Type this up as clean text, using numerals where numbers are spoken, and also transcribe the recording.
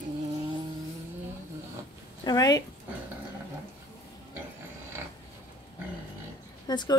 All right. Let's go